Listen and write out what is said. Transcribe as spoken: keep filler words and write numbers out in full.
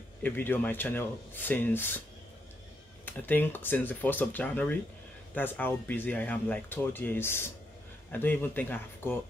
A video on my channel since I think since the first of January. That's how busy I am. Like third years. I don't even think I have got.